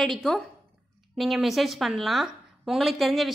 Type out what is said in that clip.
ஐடிக்கும் நீங்கள் மெசேஜ் பண்ணலாம். உங்களுக்கு தெரிஞ்ச.